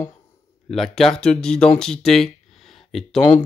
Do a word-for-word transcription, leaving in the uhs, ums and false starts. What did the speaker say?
La carte d'identité est.